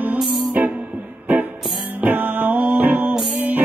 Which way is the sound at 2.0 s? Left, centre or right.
Right.